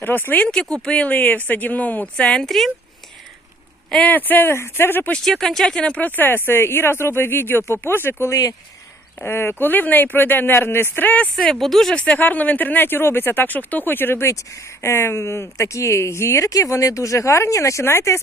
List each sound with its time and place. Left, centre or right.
0.0 s speech: left
0.4 s speech: centre; by 2.0 s left
2.1 s speech: centre
2.4 s speech: centre
4.0 s speech: left
5.2 s speech: centre
5.6 s speech: centre
6.0 s speech: left
11.5 s speech: centre
12.1 s speech: left
14.3 s speech: left